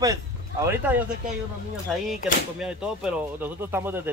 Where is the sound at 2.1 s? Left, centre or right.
Centre.